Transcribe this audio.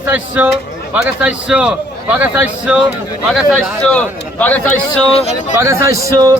400, বাঘা 400, বাঘা 400, বাঘা 400, বাঘা 400, বাঘা 400।